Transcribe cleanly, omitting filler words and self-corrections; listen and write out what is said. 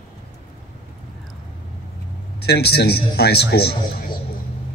Timpson High School.